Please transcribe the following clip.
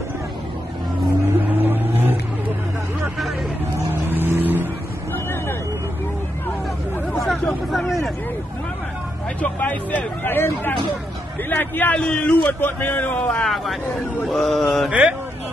I chop by itself. Like you load, but me don't know what I got. What? Eh?